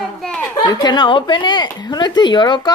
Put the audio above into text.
You cannot open it? Leej twg yuav rau koj?